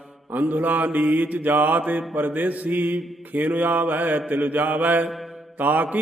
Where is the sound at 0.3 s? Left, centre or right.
Right.